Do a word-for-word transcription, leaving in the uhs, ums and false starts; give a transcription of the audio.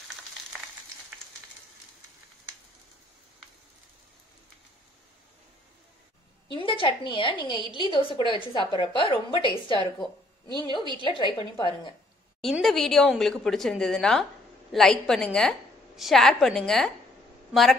இந்த சட்னியை நீங்க இட்லி தோசை கூட வச்சு சாப்பிட்றப்ப ரொம்ப டேஸ்டா இருக்கும். நீங்களும் வீட்டில் ட்ரை பண்ணி பாருங்க. இந்த வீடியோ உங்களுக்கு பிடிச்சிருந்ததுன்னா லைக் பண்ணுங்க, ஷேர் பண்ணுங்க, மறக்காம.